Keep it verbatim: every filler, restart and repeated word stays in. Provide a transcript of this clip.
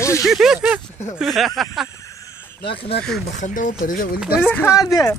ناک ناک بخنده و پریده ولې داسې خاندې؟